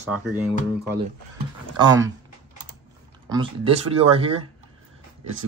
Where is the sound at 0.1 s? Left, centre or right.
Centre.